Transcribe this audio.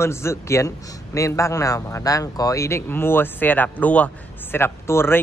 Hơn dự kiến. Nên bác nào mà đang có ý định mua xe đạp đua, xe đạp touring.